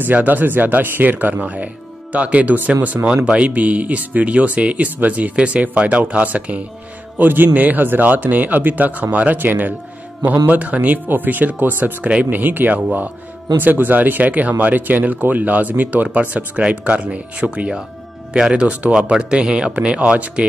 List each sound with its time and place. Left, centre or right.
0.1 s speech: right
7.2 s speech: right
12.4 s speech: right
19.0 s speech: centre